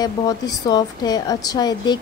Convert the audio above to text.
बहुत ही सॉफ्ट है, अच्छा है। देख।